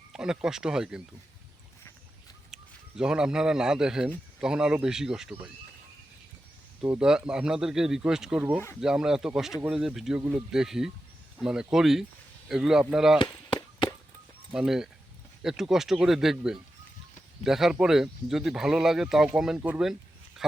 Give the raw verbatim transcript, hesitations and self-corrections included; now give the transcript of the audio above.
অনেক কষ্ট হয়, কিন্তু যখন আপনারা না দেখেন তখন আরও বেশি কষ্ট পাই। তো আপনাদেরকে রিকোয়েস্ট করব যে আমরা এত কষ্ট করে যে ভিডিওগুলো দেখি, মানে করি, এগুলো আপনারা মানে একটু কষ্ট করে দেখবেন। দেখার পরে যদি ভালো লাগে তাও কমেন্ট করবেন।